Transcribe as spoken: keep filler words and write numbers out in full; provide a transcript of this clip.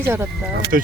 자랐다.